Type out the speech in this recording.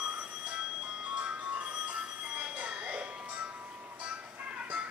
Hello.